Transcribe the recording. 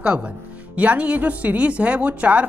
का 1, यानी ये जो सीरीज है वो 4